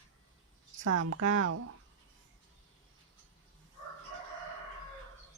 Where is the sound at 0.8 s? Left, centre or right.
Right.